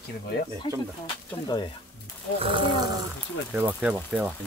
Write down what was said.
기는 거예요? 네, 좀 더 해요. 대박, 대박, 대박.